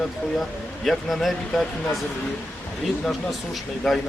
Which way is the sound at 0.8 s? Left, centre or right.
Centre.